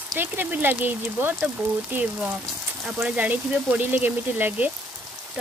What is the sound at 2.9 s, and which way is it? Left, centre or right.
Speech, right.